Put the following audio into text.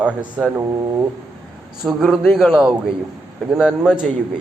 അഹ്സനൂ, സുഹൃതികളാവുകയും അല്ലെങ്കിൽ നന്മ ചെയ്യുകയും.